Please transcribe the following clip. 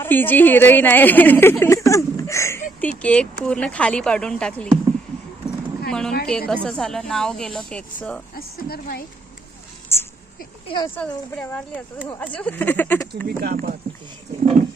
ही जी heroine आहे ती cake पूर्ण खाली पाडून टाकली, म्हणून केक असं झालं, नाव गेलं केकचं. असं कर बाई, असं उबड्या मारली. तुम्ही का पाहता?